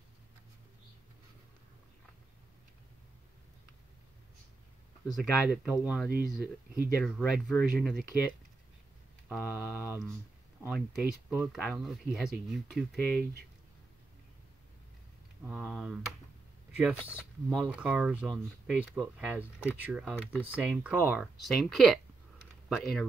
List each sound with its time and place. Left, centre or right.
5.0 s speech: centre
6.0 s speech: right
7.1 s speech: centre
15.4 s speech: centre